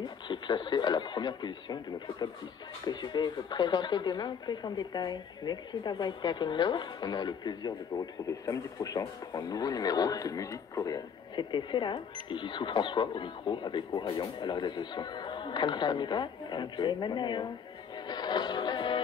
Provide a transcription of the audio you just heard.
Qui est classée à la première position de notre top 10. Que je vais vous présenter demain plus en détail. Merci d'avoir été avec nous. On aura le plaisir de vous retrouver samedi prochain pour un nouveau numéro de musique coréenne. C'était Sarah et Jisoo François au micro avec Ohayang à la réalisation. 감사합니다. 다음 주에 만나요.